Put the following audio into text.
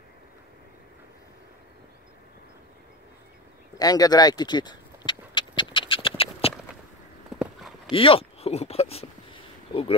Engedd rá egy kicsit. Jó! Hú, ugrott.